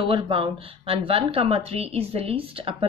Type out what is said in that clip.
Lower bound and 1, 3 is the least upper